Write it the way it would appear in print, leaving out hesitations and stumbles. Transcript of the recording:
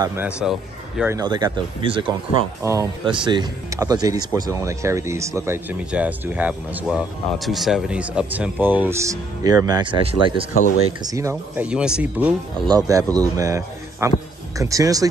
Man, so you already know they got the music on crunk. Let's see. I thought JD Sports was the only one that carried these. Look like Jimmy Jazz do have them as well. 270s, up tempos, Air Max. I actually like this colorway because, you know, that UNC blue. I love that blue, man. I'm continuously